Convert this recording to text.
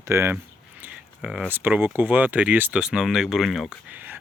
Спровокувати ріст основних бруньок.